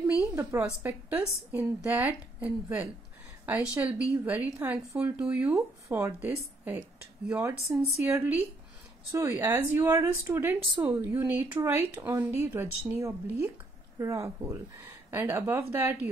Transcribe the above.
Me the prospectus in that envelope. I shall be very thankful to you for this act. Yours sincerely. So as you are a student, so you need to write only Rajni oblique Rahul, and above that you